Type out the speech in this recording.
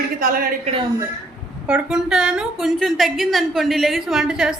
తలగడ ఇక్కడే ఉంది. పడుకుంటాను, కొంచెం తగ్గింది అనుకోండి లెగిసి వంట చేస్తాను.